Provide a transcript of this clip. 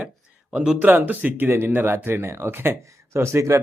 ಒಂದು ಉತ್ತರ ಅಂತೂ ಸಿಕ್ಕಿದೆ ನಿನ್ನೆ ರಾತ್ರಿನೇ. Okay, so secret.